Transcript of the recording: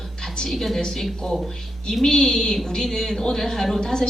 같이 이겨낼 수 있고 이미 우리는 오늘 하루 5